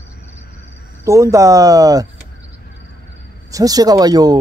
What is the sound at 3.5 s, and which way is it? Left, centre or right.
Speech, centre.